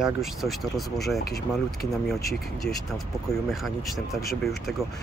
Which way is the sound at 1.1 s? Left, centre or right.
Left.